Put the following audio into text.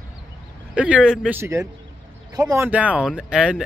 If you're in Michigan, come on down and